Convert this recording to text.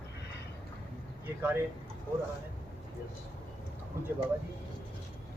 ये कार्य हो रहा है। पूज्य बाबा जी।